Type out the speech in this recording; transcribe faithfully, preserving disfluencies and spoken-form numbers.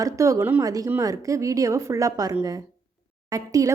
மருத்துவ குணம் அதிகமாக இருக்குது. வீடியோவை ஃபுல்லாக பாருங்கள். சட்டியில்.